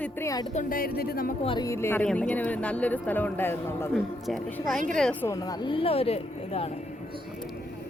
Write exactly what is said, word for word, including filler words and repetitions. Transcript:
ഇത്രയും അടുത്തുണ്ടായിരുന്നിട്ട് നമുക്കും അറിയില്ലായിരുന്നു ഇങ്ങനെ ഒരു നല്ലൊരു സ്ഥലം ഉണ്ടായിരുന്നുള്ളത്. ശരി. പക്ഷെ ഭയങ്കര രസമുണ്ട്, നല്ല ഒരു ഇതാണ്.